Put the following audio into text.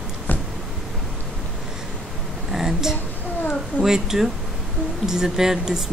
And way to disappear this.